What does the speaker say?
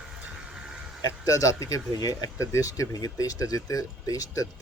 একটা জাতিকে ভেঙে, একটা দেশকে ভেঙে 23টা।